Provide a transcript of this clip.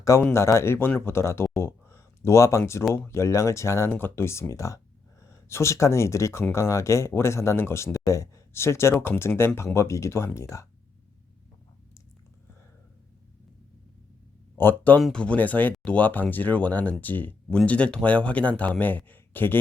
가까운 나라 일본을 보더라도 노화 방지로 열량을 제한하는 것도 있습니다. 소식하는 이들이 건강하게 오래 산다는 것인데 실제로 검증된 방법이기도 합니다. 어떤 부분에서의 노화 방지를 원하는지 문진을 통하여 확인한 다음에 개개인.